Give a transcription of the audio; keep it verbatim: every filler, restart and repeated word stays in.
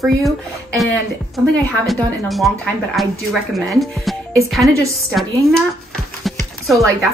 For you. And something I haven't done in a long time, but I do recommend, is kind of just studying that. So like that's